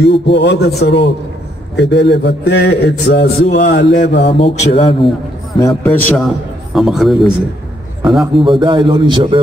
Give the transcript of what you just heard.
יהיו פה עוד עצרות כדי לבטא את זעזוע הלב העמוק שלנו מהפשע המחריד הזה. אנחנו ודאי לא נשבר.